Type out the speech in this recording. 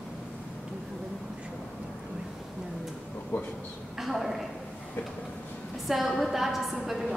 Do you have any questions? No. No questions. All right. So with that, just some quick